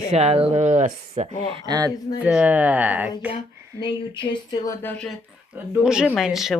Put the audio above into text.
Халоса. О, а ти знаєш, так. Я нею чистила даже дорожки. Уже менше.